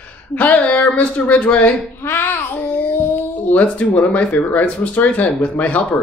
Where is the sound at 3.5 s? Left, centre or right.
Left.